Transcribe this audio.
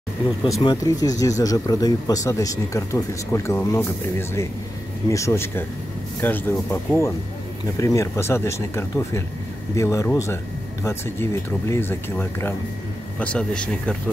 Вот посмотрите, здесь даже продают посадочный картофель. Сколько вы много привезли в мешочках. Каждый упакован. Например, посадочный картофель Белороза 29 рублей за килограмм. Посадочный картофель.